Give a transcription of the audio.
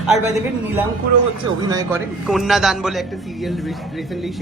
R by the way, নীলাঙ্কুরও হচ্ছে অভিনয় করে, কন্যাদান বলে একটা সিরিয়াল রিসেন্টলি।